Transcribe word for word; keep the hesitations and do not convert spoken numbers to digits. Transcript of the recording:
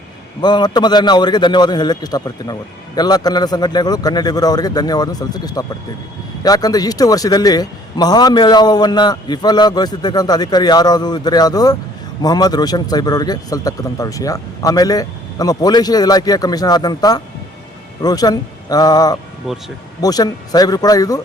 ಮೊಟ್ಟ ಮೊದಲನೇ ಅವರಿಗೆ ಧನ್ಯವಾದ ಹೇಳಕ್ಕೆ ಇಷ್ಟಪಡ್ತೀನಿ. ನಾವು ಎಲ್ಲ ಕನ್ನಡ ಸಂಘಟನೆಗಳು, ಕನ್ನಡಿಗರು ಅವರಿಗೆ ಧನ್ಯವಾದ ಸಲ್ಲಿಸಕ್ಕೆ ಇಷ್ಟಪಡ್ತೀವಿ. ಯಾಕಂದರೆ ಇಷ್ಟು ವರ್ಷದಲ್ಲಿ ಮಹಾಮೇಳಾವವನ್ನು ವಿಫಲಗೊಳಿಸಿರ್ತಕ್ಕಂಥ ಅಧಿಕಾರಿ ಯಾರಾದರೂ ಇದ್ದರೆ ಅದು ಮೊಹಮ್ಮದ್ ರೋಷನ್ ಸಾಹೇಬ್ರವರಿಗೆ ಸಲ್ತಕ್ಕಂಥ ವಿಷಯ. ಆಮೇಲೆ ನಮ್ಮ ಪೊಲೀಸ್ ಇಲಾಖೆಯ ಕಮಿಷನರ್ ಆದಂಥ ರೋಷನ್ ಆ, ಭೂಷಣ್ ಸಾಹೇಬರು ಕೂಡ ಇದು.